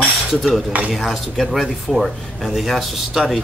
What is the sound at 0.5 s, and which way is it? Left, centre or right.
Cutlery, right.